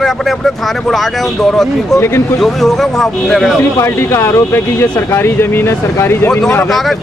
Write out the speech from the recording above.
अपने अपने थाने बुला गए उन दोनों आदमी को, लेकिन जो भी होगा वहाँ। दूसरी पार्टी का आरोप है कि ये सरकारी जमीन है, सरकारी जमीन में कागज।